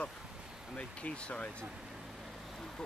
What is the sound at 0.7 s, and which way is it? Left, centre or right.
Speech, left.